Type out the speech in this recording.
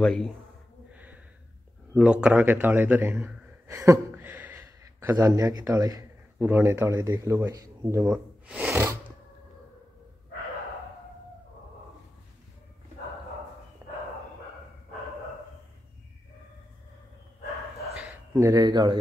भाई लॉकरां के ताले धरे हैं, खजाने के ताले, पुराने ताले देख लो भाई जमा। निरे डाले।